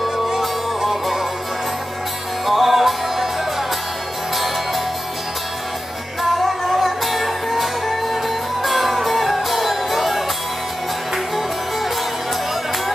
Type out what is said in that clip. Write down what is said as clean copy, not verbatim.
Oh.